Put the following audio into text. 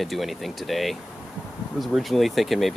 Do anything today. I was originally thinking maybe